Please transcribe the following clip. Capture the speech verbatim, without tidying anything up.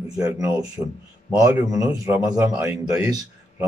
Üzerine olsun. Malumunuz Ramazan ayındayız.